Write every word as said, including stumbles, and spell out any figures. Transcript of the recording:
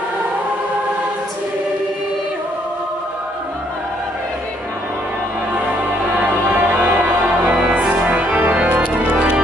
(no speech)